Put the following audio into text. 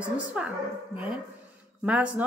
Nos fala, né? Mas